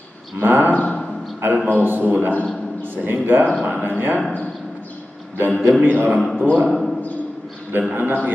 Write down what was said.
Ma al-mausulah, sehingga maknanya dan demi orang tua dan anak.